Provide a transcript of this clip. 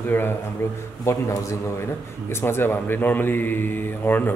एउटा हाम्रो button housing हो, होइन? यसमा चाहिँ अब हामीले नर्मली हर्नहरू।